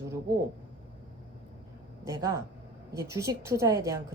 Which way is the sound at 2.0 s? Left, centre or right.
Centre.